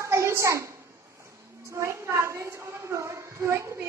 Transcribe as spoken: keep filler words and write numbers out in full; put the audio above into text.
Pollution. Throwing garbage on road, throwing